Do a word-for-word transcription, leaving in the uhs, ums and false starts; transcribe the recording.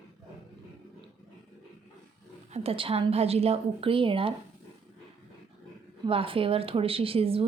आता छान भाजीला उकळी येणार. वाफेवर थोडीशी शिजवून.